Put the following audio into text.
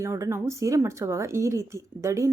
ನೋಡ್ರಿ, ನಾವು ಸೀರೆ ಮಡ್ಚುವಾಗ ಈ ರೀತಿ ದಡಿ.